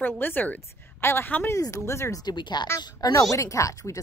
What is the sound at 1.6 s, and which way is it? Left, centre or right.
Speech, left.